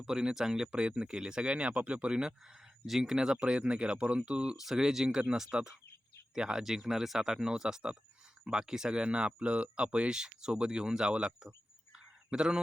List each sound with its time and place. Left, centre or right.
0.0 s speech: centre
4.5 s speech: centre
12.3 s speech: centre